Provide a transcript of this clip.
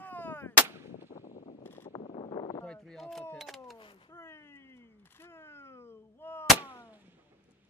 0.3 off the tip. 4, 3, 2, 1.